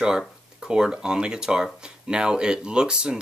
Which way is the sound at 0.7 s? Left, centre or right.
Centre.